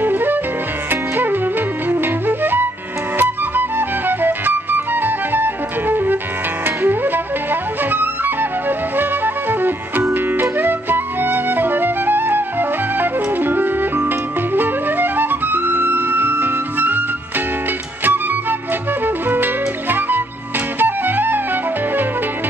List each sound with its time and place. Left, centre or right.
0.0 s music: right
7.9 s flute: right
19.0 s flute: right
20.8 s music: right